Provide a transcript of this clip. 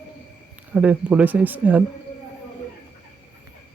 আরে বলেছিস यार।